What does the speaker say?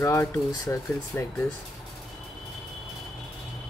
Draw two circles like this.